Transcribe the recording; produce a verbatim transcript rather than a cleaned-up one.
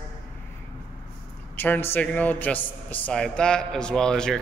Turn signal just beside that, as well as your